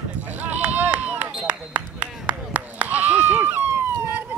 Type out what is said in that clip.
Sus, sus!